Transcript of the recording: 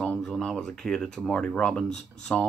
Songs when I was a kid. It's a Marty Robbins song.